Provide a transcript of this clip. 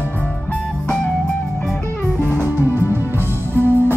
(no speech)